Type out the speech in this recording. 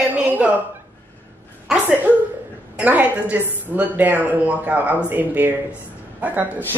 At me and go. I said, ooh. And I had to just look down and walk out. I was embarrassed. I got this.